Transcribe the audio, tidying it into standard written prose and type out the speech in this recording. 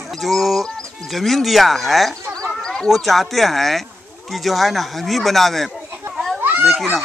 जो जमीन दिया है वो चाहते हैं कि जो है ना हम ही बनावें, लेकिन।